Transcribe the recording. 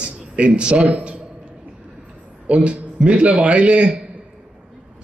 Entsorgt. Und mittlerweile